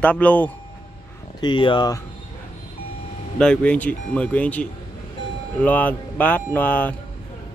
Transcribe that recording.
Tablo thì đây quý anh chị, mời quý anh chị loa bass, loa.